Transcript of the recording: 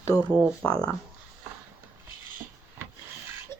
Второпала.